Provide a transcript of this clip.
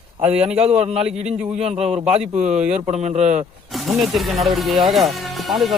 அது என்னைக்காவது ஒரு நாளைக்கு இடிஞ்சு உய்யுன்ற ஒரு பாதிப்பு ஏற்படும் என்ற முன்னெச்சரிக்கை நடவடிக்கையாக பாண்டேஸ்வரம்.